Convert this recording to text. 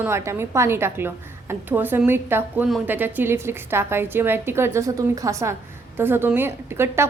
वाट्या मी पाणी टाकलं आणि थोडंसं मीठ टाकून मग त्याच्यात चिली फ्लेक्स टाकायचे. म्हणजे तिखट जसं तुम्ही खासाल तसं तुम्ही तिखट टाकू.